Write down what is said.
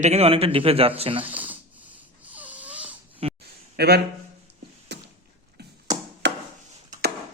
এটা কিন্তু অনেকটা ডিপে যাচ্ছে না। এবার।